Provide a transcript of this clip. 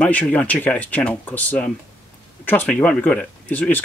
Make sure you go and check out his channel, because trust me, you won't regret it. It's